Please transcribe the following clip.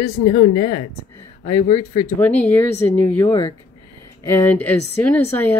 Is no net. I worked for 20 years in New York, and as soon as I